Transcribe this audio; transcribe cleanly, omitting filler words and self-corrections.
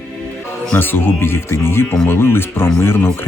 На сугубі Єктенії помолились про мирну.